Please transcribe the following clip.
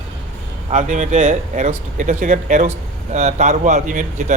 আলটিমেটে Aerox, এটা হচ্ছে Aerox turbo ultimate যেটা।